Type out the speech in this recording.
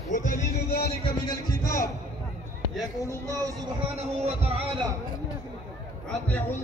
ودليل ذلك من الكتاب يقول الله سبحانه وتعالى: أطيعوا.